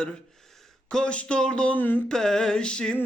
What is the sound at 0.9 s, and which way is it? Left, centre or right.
Speech, centre.